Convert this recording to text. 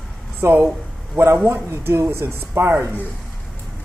So what I want you to do is inspire you.